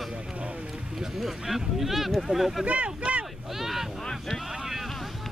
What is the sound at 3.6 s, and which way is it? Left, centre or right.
Speech, centre.